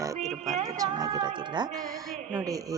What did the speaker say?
ಇರಬಾರ್ದು, ಚೆನ್ನಾಗಿರೋದಿಲ್ಲ. ನೋಡಿ.